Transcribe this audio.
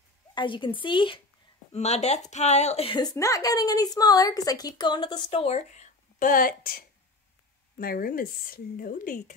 As you can see, my death pile is not getting any smaller because I keep going to the store, but my room is slowly